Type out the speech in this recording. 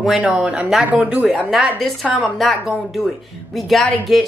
Went on. I'm not gonna do it. This time I'm not gonna do it. We gotta get